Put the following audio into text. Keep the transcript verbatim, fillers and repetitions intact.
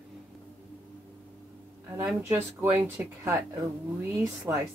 And I'm just going to cut a wee slice.